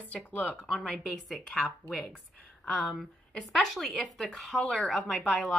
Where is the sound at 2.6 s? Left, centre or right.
Centre.